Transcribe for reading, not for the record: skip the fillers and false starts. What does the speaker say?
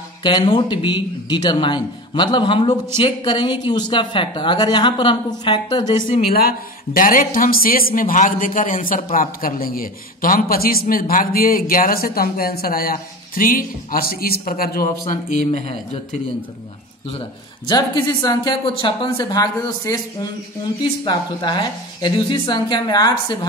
Cannot be determine, मतलब हम लोग चेक करेंगे कि उसका फैक्टर, अगर यहाँ पर हमको फैक्टर जैसे मिला डायरेक्ट हम शेष में भाग देकर आंसर प्राप्त कर लेंगे। तो हम 25 में भाग दिए 11 से तो हमको आंसर आया 3, और इस प्रकार जो ऑप्शन ए में है जो 3 आंसर हुआ। दूसरा, जब किसी संख्या को 56 से भाग दे तो शेष 29 प्राप्त होता है। यदि उसी संख्या में 8 से